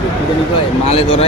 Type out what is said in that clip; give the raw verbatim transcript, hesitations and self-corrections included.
কি জানি কয় মালে ধরাই।